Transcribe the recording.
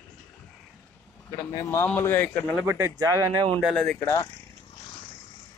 ఇక్కడ మేము మామూలుగా ఇక్కడ నిలబెట్టే జాగానే ఉండలేదు ఇక్కడ.